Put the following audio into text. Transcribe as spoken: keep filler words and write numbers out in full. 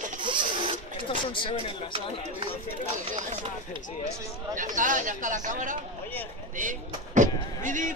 Estos son Seven en la sala, tío. Ya está, ya está la cámara. Sí. Ready.